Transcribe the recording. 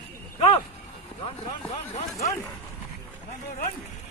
Go! Run, run, run, run, run. Run, run, run.